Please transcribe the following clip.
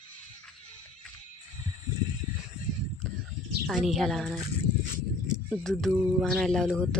आणि ह्याला दूध आणायला लावलं होतं.